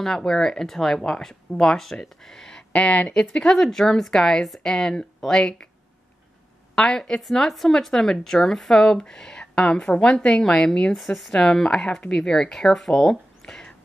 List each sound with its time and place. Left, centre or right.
0.0 s speech: centre
2.7 s speech: left
3.4 s speech: centre
6.7 s speech: centre
11.0 s speech: centre
11.3 s speech: centre